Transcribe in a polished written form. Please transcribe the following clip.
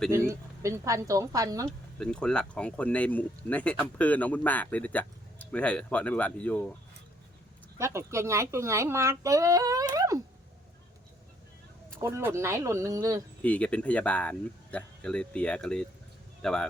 เป็น เป็นพันสองพันมั้ง เป็นคนหลักของคนในหมู่ในอำเภอหนองบุญมากเลยนะจ๊ะไม่ใช่เฉพาะในหมู่บ้านพี่โย แล้วก็ตัวไหนตัวไหนมาเต็ม คนหล่นไหนหล่นหนึ่งเลย พี่แกเป็นพยาบาลจ้ะก็เลยเตียก็เลย แต่ว่า